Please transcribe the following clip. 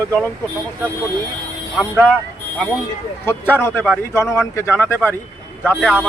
জ্বলন্ত সমস্যাগুলো নিয়ে আমরা এমন সোচ্চার হতে পারি, জনগণকে জানাতে পারি, যাতে।